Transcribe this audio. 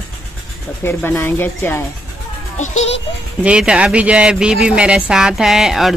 तो फिर बनाएंगे चाय। जी तो अभी जो है बीबी मेरे साथ है और।